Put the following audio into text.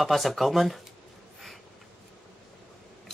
89蚊。